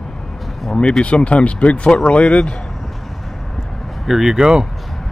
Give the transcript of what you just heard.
or maybe sometimes Bigfoot related, here you go.